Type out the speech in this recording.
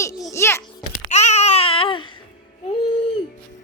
야! 아!